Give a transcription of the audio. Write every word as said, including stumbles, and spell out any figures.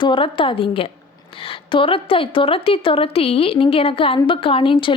துரத்தாதீங்க. துரத்த துரத்தி துரத்தி நீங்கள் எனக்கு அன்பு காணின்னு சொல்லி.